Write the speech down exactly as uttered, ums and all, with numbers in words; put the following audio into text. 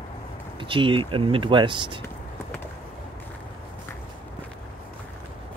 G and Midwest.